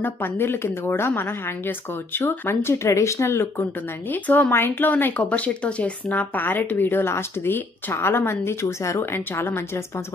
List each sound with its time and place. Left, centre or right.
0.0 s speech: left
9.1 s speech: left